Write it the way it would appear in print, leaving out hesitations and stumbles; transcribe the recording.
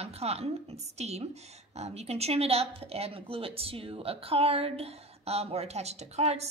Cotton and steam. You can trim it up and glue it to a card or attach it to card.